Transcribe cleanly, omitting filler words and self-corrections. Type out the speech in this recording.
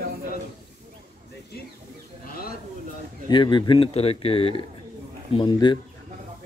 ये विभिन्न तरह के मंदिर।